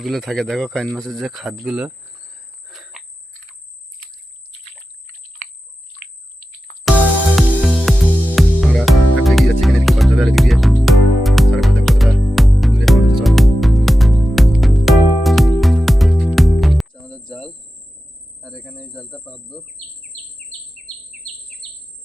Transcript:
গুলো থাকে দেখো কাইন মাছের যে খাতগুলো। আমরা হাঁটতে এগিয়ে যাচ্ছি, এখানে এদিকে পাততে হবে আর এদিক দিয়ে সড়কটা দেখো কতটা দূরে আমাদের চর। আমাদের জাল, আর এখানে এই জালটা পাতবো।